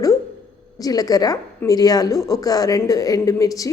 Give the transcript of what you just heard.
జీలకర్ర, మిరియాలు, ఒక 2 ఎండుమిర్చి.